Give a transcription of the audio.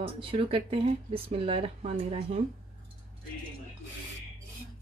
शुरू करते हैं। बिस्मिल्लाहिर्रहमानिर्रहीम।